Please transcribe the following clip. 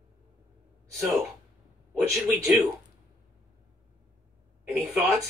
So, what should we do? Any thoughts?